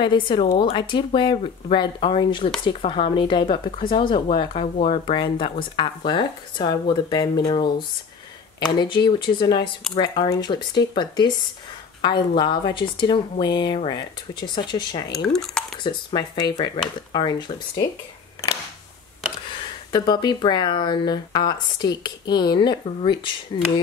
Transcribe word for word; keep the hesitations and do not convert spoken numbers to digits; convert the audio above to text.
Wear this at all. I did wear red orange lipstick for Harmony Day, but because I was at work, I wore a brand that was at work. So I wore the Bare Minerals Energy, which is a nice red orange lipstick, but this I love. I just didn't wear it, which is such a shame because it's my favorite red orange lipstick. The Bobbi Brown Art Stick in Rich Nude.